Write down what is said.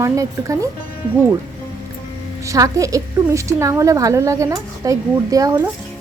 সামান্য একটুখানি গুড়। শাকে একটু মিষ্টি না হলে ভালো লাগে না, তাই গুড় দেওয়া হলো।